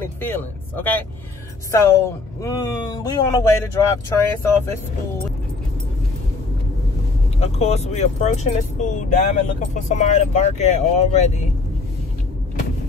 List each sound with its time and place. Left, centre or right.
0.2 s speech: centre
7.3 s speech: left